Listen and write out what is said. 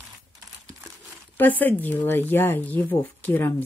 Посадила я его в керамзит.